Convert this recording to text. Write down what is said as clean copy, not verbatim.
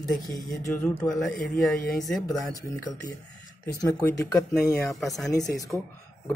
देखिए ये जो रूट वाला एरिया है यहीं से ब्रांच भी निकलती है, तो इसमें कोई दिक्कत नहीं है, आप आसानी से इसको।